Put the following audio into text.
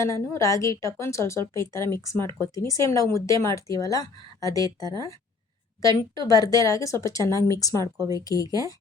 ನಾನು ರಾಗಿ ಹಿಟ್ಟು ಹಾಕೊಂಡು ಸ್ವಲ್ಪ ಸ್ವಲ್ಪ ಈ ಥರ ಮಿಕ್ಸ್ ಮಾಡ್ಕೊತೀನಿ. ಸೇಮ್ ನಾವು ಮುದ್ದೆ ಮಾಡ್ತೀವಲ್ಲ ಅದೇ ಥರ ಗಂಟು ಬರದೇ ಹಾಗೆ ಸ್ವಲ್ಪ ಚೆನ್ನಾಗಿ ಮಿಕ್ಸ್ ಮಾಡ್ಕೋಬೇಕು ಹೀಗೆ.